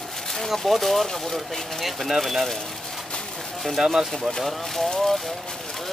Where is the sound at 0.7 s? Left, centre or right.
Centre.